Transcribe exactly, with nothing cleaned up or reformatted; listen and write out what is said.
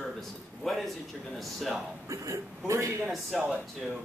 Services. What is it you're gonna sell? Who are you gonna sell it to?